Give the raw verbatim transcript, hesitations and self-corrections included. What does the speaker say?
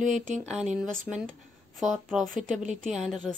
Evaluating an investment for profitability and risk.